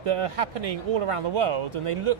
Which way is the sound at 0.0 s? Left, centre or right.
Right.